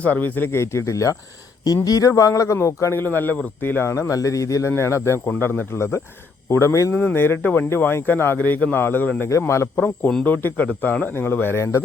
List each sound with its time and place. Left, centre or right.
0.0 s speech: left
1.6 s a man's voice: left
3.0 s a man's voice: left
5.2 s a man's voice: left
6.9 s a man's voice: left
9.7 s speech: left